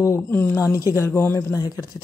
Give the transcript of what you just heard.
वो नानी के घर गाँव में बनाया करते थे।